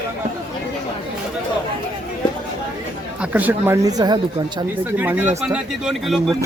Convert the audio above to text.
आकर्षक मांडणीचं ह्या दुकान, छानपैकी मांडणी असतात आणि मोठं.